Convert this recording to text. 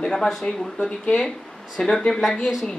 আবার সেই উল্টো দিকে সেলোটেপ লাগিয়ে সেই।